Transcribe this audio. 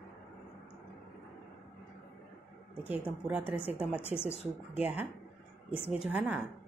देखिए एकदम पूरा तरह से एकदम अच्छे से सूख गया है। इसमें जो है ना।